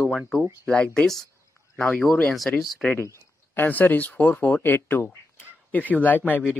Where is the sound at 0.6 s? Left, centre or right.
Centre.